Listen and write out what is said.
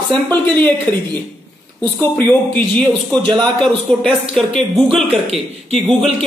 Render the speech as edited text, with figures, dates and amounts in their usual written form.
Sample के लिए खरीदिए, उसको प्रयोग कीजिए, उसको जलाकर, उसको टेस्ट करके, गूगल करके कि गूगल के।